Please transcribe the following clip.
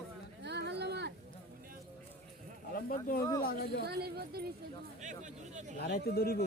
লড়াইতে ধরিব।